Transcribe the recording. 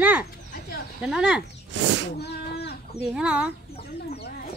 Nè, cho nó nè. Đi hết rồi.